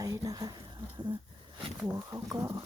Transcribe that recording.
นะคะ หัวเขาก็